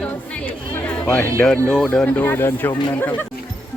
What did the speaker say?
ไปเดินดูเดินดูเดินชมนั่นครับ